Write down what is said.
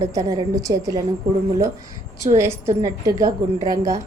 తన రెండు చేతులను కుడుములో వేస్తున్నట్టుగా గుండ్రంగా.